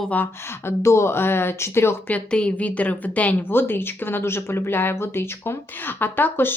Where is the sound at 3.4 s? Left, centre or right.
Left.